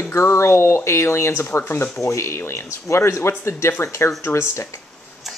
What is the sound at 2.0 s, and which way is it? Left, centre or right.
Speech, left.